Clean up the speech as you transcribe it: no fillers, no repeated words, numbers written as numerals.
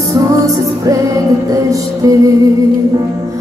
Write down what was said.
Iisus îți pregătește.